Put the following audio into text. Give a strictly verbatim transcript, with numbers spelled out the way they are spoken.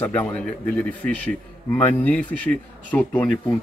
Abbiamo degli, degli edifici magnifici sotto ogni punto.